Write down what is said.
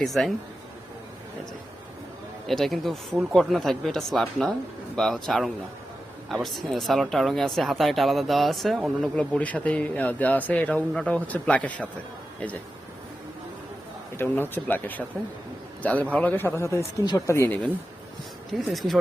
Design. এই যে এটা কিন্তু ফুল কটনে থাকবে, এটা স্ল্যাব না বা হচ্ছে আড়ং না। আবার সালোয়ারটা আড়ঙে আছে, হাতা এটা আলাদা দেওয়া আছে, অন্যান্যগুলো বডির সাথেই দেওয়া আছে। এটা অন্যটাও হচ্ছে ব্ল্যাকের সাথে। এই যে এটা অন্য হচ্ছে ব্ল্যাকের সাথে। যাদের ভালো লাগে সাথে সাথে স্ক্রিনশটটা দিয়ে নেবেন, ঠিক আছে? স্ক্রিনশট।